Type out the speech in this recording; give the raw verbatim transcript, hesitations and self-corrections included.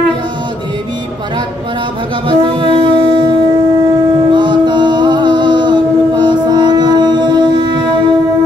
या देवी परात्परा भगवती माता कृपासागरी।